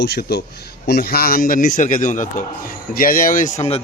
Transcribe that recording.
पाऊस येतो, म्हणून हा आनंद निसर्ग देऊन जातो. ज्या ज्या वेळेस समजा.